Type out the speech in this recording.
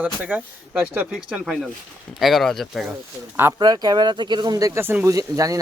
টাকায় প্রাইসটা fixed and final. 11,000 টাকা। আপনার ক্যামেরাতে কিরকম দেখতেছেন বুঝি জানি না।